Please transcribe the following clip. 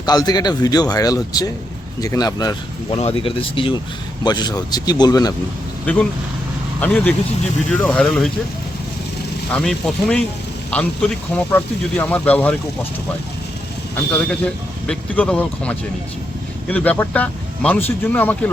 কাল থেকে একটা ভিডিও ভাইরাল হচ্ছে, যেখানে আপনার বন আধিকারিকদের কিছু বচসা হচ্ছে, কি বলবেন আপনি? দেখুন, আমিও দেখেছি যে ভিডিওটা ভাইরাল হয়েছে। আমি প্রথমেই আন্তরিক ক্ষমাপ্রার্থী যদি আমার ব্যবহারে কেউ কষ্ট পায়, আমি তাদের কাছে ব্যক্তিগতভাবে ক্ষমা চেয়ে নিচ্ছি। কিন্তু ব্যাপারটা মানুষের জন্য আমাকে।